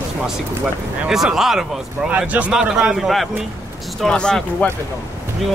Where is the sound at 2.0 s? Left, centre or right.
Right.